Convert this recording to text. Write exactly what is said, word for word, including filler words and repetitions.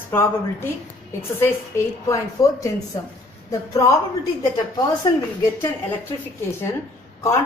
Probability, exercise eight point four, ten sum. The probability that a person will get an electrification.